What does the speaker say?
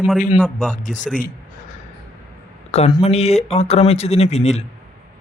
അറിയുന്ന ഭാഗ്യശ്രീ കൺമണിയെ ആക്രമിച്ചതിന് പിന്നിൽ.